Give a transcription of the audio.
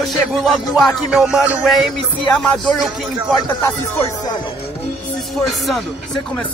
Eu chego logo aqui, meu mano, é MC amador, o que importa tá se esforçando. Se esforçando, você começou.